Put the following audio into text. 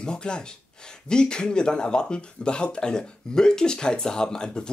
Immer gleich. Wie können wir dann erwarten, überhaupt eine Möglichkeit zu haben, ein